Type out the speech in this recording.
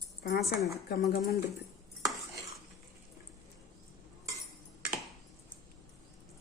வாசனை கம கமன்னு இருக்குது.